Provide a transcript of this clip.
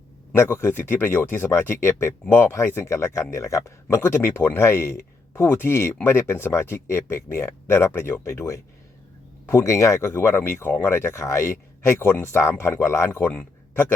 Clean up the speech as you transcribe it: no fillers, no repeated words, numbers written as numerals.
นั่นก็คือสิทธิประโยชน์ที่สมาชิกเอเปกมอบให้ซึ่งกันและกันเนี่ยแหละครับ มันก็จะมีผลให้ผู้ที่ไม่ได้เป็นสมาชิกเอเปกเนี่ยได้รับประโยชน์ไปด้วย พูดง่ายๆก็คือว่าเรามีของอะไรจะขายให้คน 3,000 กว่าล้านคน ถ้าเกิด